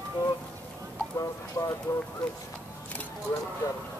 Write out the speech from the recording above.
4, 506, 7.